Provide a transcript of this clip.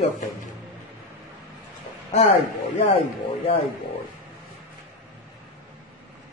Ahí voy, ahí voy, ahí voy.